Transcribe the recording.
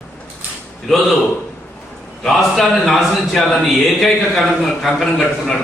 ఈరోజు రాష్ట్రాన్ని నాశనం చేయాలని ఏకైక కంకణం కట్టుకున్నాడు.